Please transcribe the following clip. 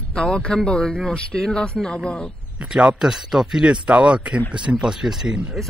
Dauercamper oder die nur stehen lassen, aber ich glaube, dass da viele jetzt Dauercamper sind, was wir sehen. Ist